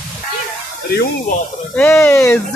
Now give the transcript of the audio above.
Rioolwater. Hey.